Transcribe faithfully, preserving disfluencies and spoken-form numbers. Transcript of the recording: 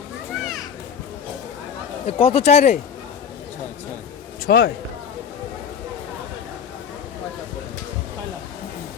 এ কত চাই রে? ছয়।